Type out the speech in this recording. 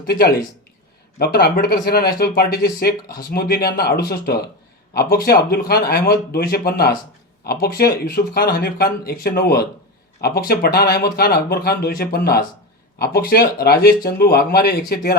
47, doctor Ambedkar सेना national पार्टीचे शेख हसमुद्दीन यांना 68, अपक्ष अब्दुल खान अहमद 250, अपक्ष युसुफ खान हनीफ खान 190, अपक्ष पठाण अहमद खान अकबर खान 250, अपक्ष राजेश चंदू वाघमारे 113.